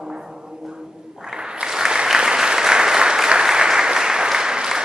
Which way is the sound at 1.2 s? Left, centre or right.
Centre.